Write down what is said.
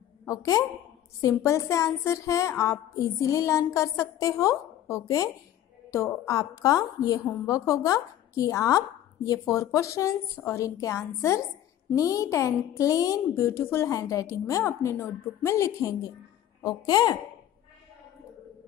Okay, simple से answer है, आप इजीली लर्न कर सकते हो। ओके, तो आपका ये होमवर्क होगा कि आप ये 4 क्वेश्चंस और इनके answers neat and clean beautiful handwriting में अपने नोटबुक में लिखेंगे। ओके।